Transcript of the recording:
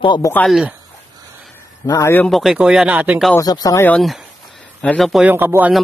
Po, bukal. Na ayon po kay Kuya na ating kausap sa ngayon. Ito po yung kabuuan ng